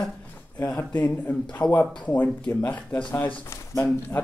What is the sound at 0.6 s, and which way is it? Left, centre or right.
A man's voice, left.